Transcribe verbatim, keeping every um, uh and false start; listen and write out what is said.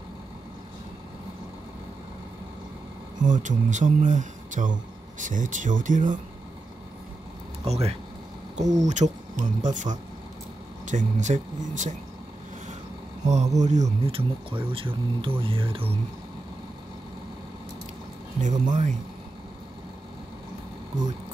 我個重心咧就寫字好啲啦。OK，高速換筆法正式完成。哇！不過呢度唔知做乜鬼，好似咁多嘢喺度。Never mind。Good。